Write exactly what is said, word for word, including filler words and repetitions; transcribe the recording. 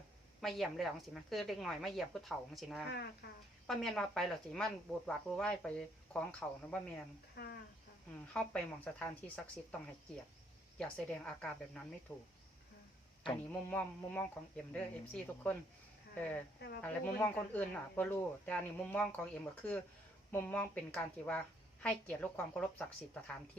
มาเยี่ยมแล้วจังซี่นะคือเด็กน้อยมาเยี่ยมผู้เฒ่าจังซี่นะ ค่ะค่ะ บ่แม่นว่าไปแล้วสิมันบวดหวาดบ่ไหวไปของเขานะบ่แม่น ค่ะค่ะ อืมเฮาไปหม่องสถานที่ศักดิ์สิทธิ์ต้องให้เกียรติอย่าแสดงอาการแบบนั้นไม่ถูก ค่ะ อันนี้มุมมองมุมมองของเอ็มเด้อ เอฟ ซี ทุกคน ค่ะ เออ แต่ว่า อะไรมุมมองคนอื่นน่ะบ่รู้แต่อันนี้มุมมองของเอ็มก็คือ มุมมองเป็นการที่ว่าให้เกียรติและความเคารพศักดิ์สิทธิ์สถานที่